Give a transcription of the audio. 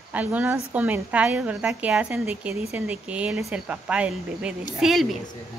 Algunos comentarios, ¿verdad?, que hacen de que dicen de que él es el papá del bebé de Silvia.